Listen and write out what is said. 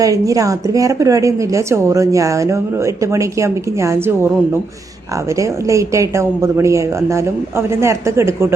കഴിഞ്ഞ് രാത്രി വേറെ പരിപാടിയൊന്നുമില്ല. ചോറ് ഞാൻ 8 മണിയൊക്കെ ആകുമ്പോഴേക്കും ഞാൻ ചോറുണ്ണും. അവർ ലേറ്റായിട്ടാണ് 9 മണിയായി. എന്നാലും അവർ നേരത്തെ കെടുക്കും.